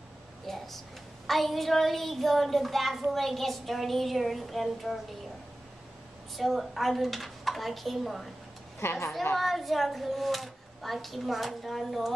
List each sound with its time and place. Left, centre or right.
0.5 s a woman's voice: centre
6.3 s a woman's voice: centre
8.8 s a woman's voice: left
9.4 s a woman's voice: centre